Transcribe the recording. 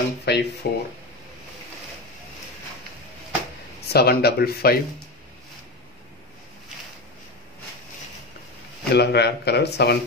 54, 755. இதெல்லாம் rare colour. 7.